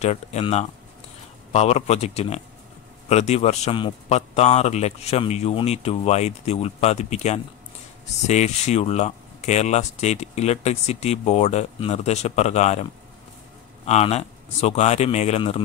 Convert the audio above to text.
എന്ന പവർ പ്രൊജക്റ്റിന് പ്രതിവർഷം 36 ലക്ഷം യൂണിറ്റ് വൈദ്യുതി ഉൽപ്പാദിപ്പിക്കാൻ ശേഷിയുള്ള കേരള state electricity board നിർദ്ദേശപ്രകാരം ആണ് സ്വകാര്യ മേഖല.